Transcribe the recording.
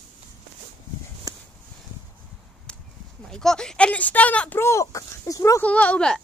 My God, and it's still not broke. It's broke a little bit.